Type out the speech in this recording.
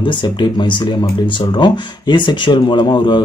வந்து septate mycelium அப்படின்னு சொல்கிறோம். ஏசெக்சுவல் மூலமாக உருவாக.